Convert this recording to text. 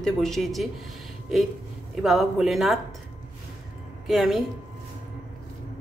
বসিয়েছি। এই বাবা ভোলেনাথকে আমি।